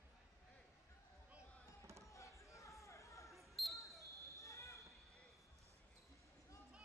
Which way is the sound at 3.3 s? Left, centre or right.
Centre.